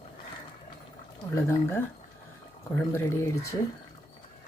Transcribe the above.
அவ்வளோதாங்க, குழம்பு ரெடி ஆகிடுச்சு.